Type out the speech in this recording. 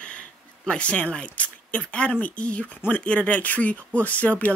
Like saying like, if Adam and Eve want to eat of that tree, we'll still be